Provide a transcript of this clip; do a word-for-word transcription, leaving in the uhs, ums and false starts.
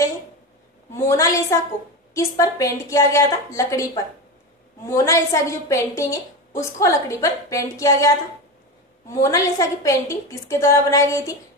हैं। मोनालिसा को किस पर पेंट किया गया था? लकड़ी पर। मोनालिसा की जो पेंटिंग है उसको लकड़ी पर पेंट किया गया था। मोनालिसा की पेंटिंग किसके द्वारा बनाई गई थी?